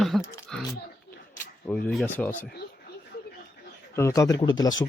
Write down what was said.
ওই যে গাছও আছে। তাদের কুটে দিলা।